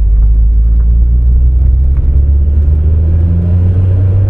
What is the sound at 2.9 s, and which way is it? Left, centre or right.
Vehicle, centre.